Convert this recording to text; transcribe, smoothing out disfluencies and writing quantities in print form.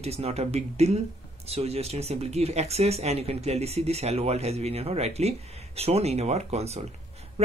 It is not a big deal. So just simply give access, and you can clearly see this hello world has been rightly shown in our console.